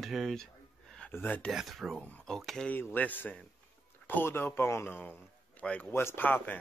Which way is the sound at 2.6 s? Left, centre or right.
Left.